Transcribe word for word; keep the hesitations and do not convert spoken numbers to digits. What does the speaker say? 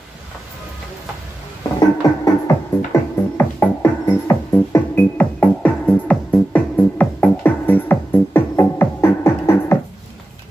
(no speech)